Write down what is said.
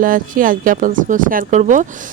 আছি। আজকে আপনাদের সঙ্গে শেয়ার করব।